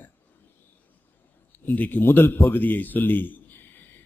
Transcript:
இன்றைக்கு முதல் பகுதியை சொல்லி.